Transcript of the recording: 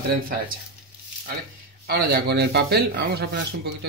Trenza hecha, ¿vale? Ahora ya con el papel vamos a ponerse un poquito.